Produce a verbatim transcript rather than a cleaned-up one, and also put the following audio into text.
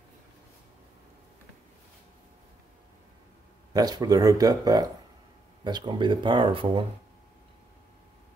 That's where they're hooked up at. That's gonna be the power for 'em.